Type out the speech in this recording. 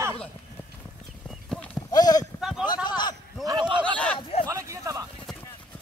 এই।